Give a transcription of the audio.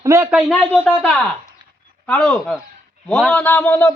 અમે કઈ ના જોતા હતા. કાળો મોનો ના મોનો.